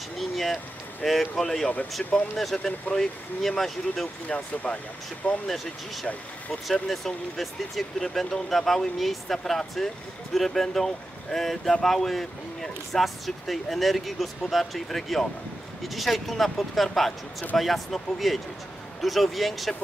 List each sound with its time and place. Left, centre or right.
0.2 s a sound: centre
1.0 s speech: centre
2.0 s speech: left
2.3 s speech: centre
5.2 s speech: left
6.7 s speech: centre